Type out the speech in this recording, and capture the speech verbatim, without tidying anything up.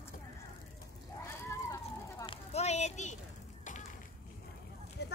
Bă, Edi!